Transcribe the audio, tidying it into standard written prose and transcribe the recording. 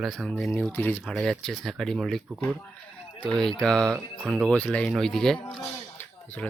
সামনে নিউ 30 ভাড়া যাচ্ছে শাঁখারি মল্লিকপুকুর। তো এইটা খণ্ডঘোষ লাইন ওইদিকে। চলো।